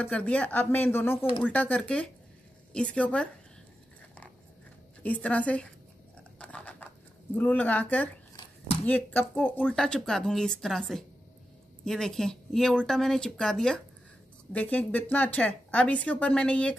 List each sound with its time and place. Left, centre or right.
0.0 s a woman's voice: left
1.4 s a woman's voice: left
5.0 s a woman's voice: left
6.3 s a sound: left
7.3 s a woman's voice: left
10.0 s a woman's voice: centre
14.5 s a woman's voice: left